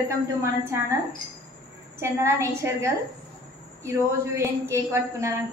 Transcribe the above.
Welcome to మన channel చందన nature girl. ఈరోజు ఏం కేక్ పట్టుకున్నాను.